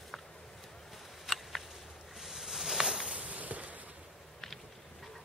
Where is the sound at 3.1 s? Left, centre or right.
Right.